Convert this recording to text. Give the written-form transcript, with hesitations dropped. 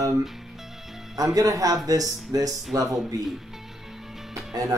I'm gonna have this level be, and